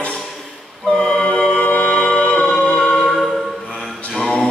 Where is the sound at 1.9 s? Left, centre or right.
Centre.